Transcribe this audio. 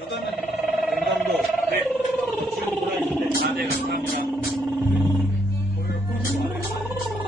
공감도. 네. 지금 보내주세요. 아, 네, 감사합니다.